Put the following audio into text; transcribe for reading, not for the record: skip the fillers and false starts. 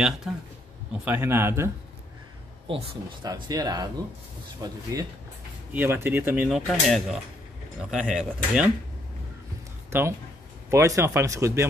Não faz nada. O consumo está zerado, vocês podem ver. E a bateria também não carrega, ó. Não carrega, tá vendo? Então, pode ser uma falha no circuito.